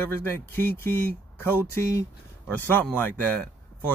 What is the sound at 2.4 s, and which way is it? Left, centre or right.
Speech, left.